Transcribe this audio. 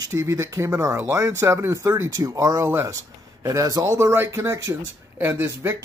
TV that came in our Alliance Avenue 32 RLS. It has all the right connections, and this Victor.